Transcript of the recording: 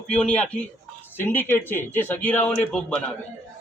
આરોપીઓની આખી સિન્ડિકેટ છે જે સગીરાઓને ભોગ બનાવે છે.